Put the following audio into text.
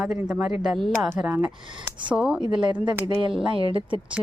இந்த மாதிரி டல் ஆகுறாங்க. ஸோ இதில் இருந்த விதையெல்லாம் எடுத்துட்டு.